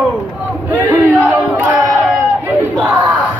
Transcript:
Hi au e!